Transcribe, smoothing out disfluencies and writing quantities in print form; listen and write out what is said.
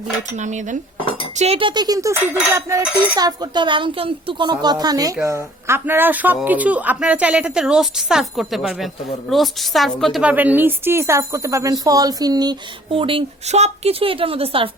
একটু নামিয়ে দেন। ট্রেটাতে কিন্তু শুধু যে আপনারা টি সার্ভ করতে হবে এমন কিন্তু কোনো কথা নেই। আপনারা সবকিছু, আপনারা চাইলে এটাতে রোস্ট সার্ভ করতে পারবেন, রোস্ট সার্ভ করতে পারবেন, মিষ্টি সার্ভ করতে পারবেন, ফল, ফিন্নি, পুডিং সবকিছু এটার মধ্যে সার্ভ।